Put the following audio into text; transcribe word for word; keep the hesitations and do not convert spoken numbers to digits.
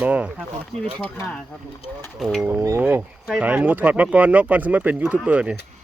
บ่ ครับผมชีวิตพ่อค้าครับผม โอ้ขายหมูทอดมาก่อนเนาะก่อนสิมาเป็นยูทูบเบอร์นี่